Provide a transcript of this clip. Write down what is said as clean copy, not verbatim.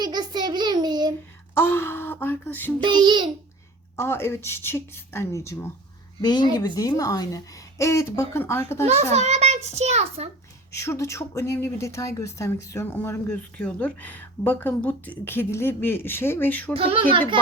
Gösterebilir miyim? Aa arkadaşım çok... Beyin. Aa evet, çiçek anneciğim o. Beyin gibi değil mi aynı? Evet, bakın arkadaşlar. Sonra ben çiçeği alsam. Şurada çok önemli bir detay göstermek istiyorum. Umarım gözüküyordur. Bakın bu kedili bir şey ve şurada Tamam kedi.